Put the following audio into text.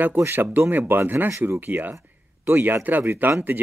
को शब्दों में बांधना शुरू किया तो यात्रा वृत्तांत।